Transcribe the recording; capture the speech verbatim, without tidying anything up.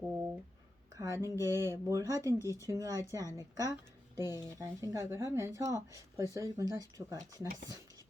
가는 게 뭘 하든지 중요하지 않을까? 네, 라는 생각을 하면서 벌써 일 분 사십 초가 지났습니다.